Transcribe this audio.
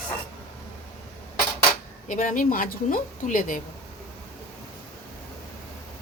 এবার আমি মাছগুলো তুলে দেব।